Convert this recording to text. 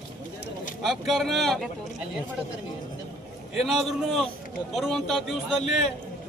ಆದ ಕಾರಣ ಏನಾದ್ರೂ ಬರುವಂತ ದಿವಸದಲ್ಲಿ.